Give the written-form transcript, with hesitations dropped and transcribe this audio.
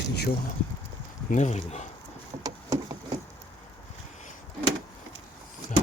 Нічого не видно.